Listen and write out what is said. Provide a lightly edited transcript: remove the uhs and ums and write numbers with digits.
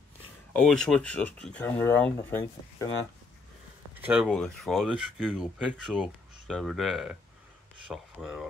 I will switch the camera around, I think. Can I? It's terrible this for this Google Pixel 7a software.